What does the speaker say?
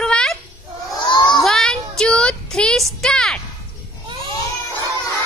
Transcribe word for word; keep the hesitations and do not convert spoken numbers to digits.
सुरुवात. One two three start.